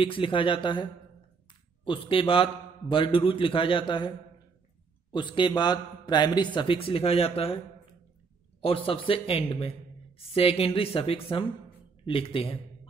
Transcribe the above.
लिखा जाता है, उसके बाद वर्ड रूट लिखा जाता है, उसके बाद प्राइमरी सफिक्स लिखा जाता है और सबसे एंड में सेकेंडरी सफिक्स हम लिखते हैं।